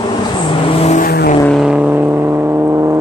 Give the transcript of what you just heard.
(no speech)